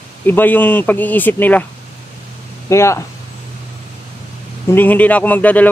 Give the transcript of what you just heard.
Iba yung pag-iisip nila. Kaya hindi na ako magdadalawa.